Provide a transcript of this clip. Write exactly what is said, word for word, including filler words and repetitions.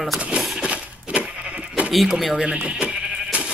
Las camas. Y comida, obviamente.